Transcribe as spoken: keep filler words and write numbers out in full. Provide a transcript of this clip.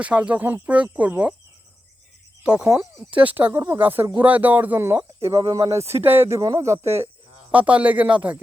সার যখন প্রয়োগ করব তখন চেষ্টা করব গাছের গোড়ায় দেওয়ার জন্য, এভাবে মানে ছিটাইয়ে দেব না, যাতে পাতা লেগে না থাকে।